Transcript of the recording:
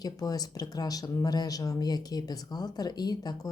Пояс прикрашен мережевим м'який бюстгальтер і також.